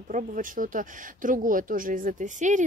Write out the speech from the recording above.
Пробовать что-то другое тоже из этой серии.